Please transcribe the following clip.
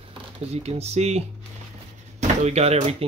As you can see, so we got everything.